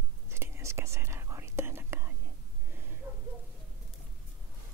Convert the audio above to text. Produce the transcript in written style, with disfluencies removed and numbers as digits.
Si tienes que hacer algo ahorita en la calle.